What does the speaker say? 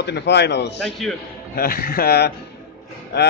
In the finals. Thank you.